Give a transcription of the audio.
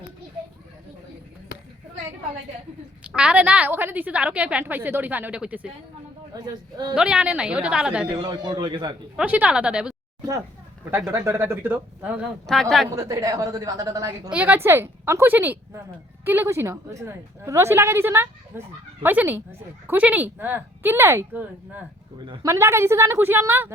আরে না, ওখানে দিছে যে আরো কে প্যান্ট পাইছে, দড়ি ফানে ওইটা কইতেছে। দড়ি আনে নাই, ওইটা তো আলাদা দেয়। এগুলো ওই পড়ে গেছে আর কি। রশি তো আলাদা দেয়। টাইট দাও, টাইট দাও, টাইট দাও, বিটে দাও। থাক থাক। ইয়ে কাছে অন খুশি নি? কিলে খুশি না? রশি লাগাই দিছে না? হইছে নি? খুশি নি? কিনলে কই না। মানে লাগাই দিছে জানে খুশি হন না।